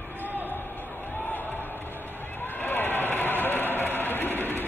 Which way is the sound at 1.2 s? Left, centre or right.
Left.